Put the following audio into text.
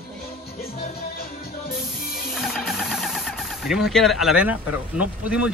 Vinimos aquí a la arena, pero no pudimos.